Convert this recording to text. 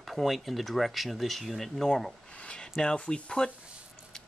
Point in the direction of this unit normal. Now if we put